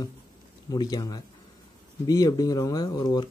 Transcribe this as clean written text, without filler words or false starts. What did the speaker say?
முடிக்காங்க. B அப்படிங்கிறவங்க ஒரு work.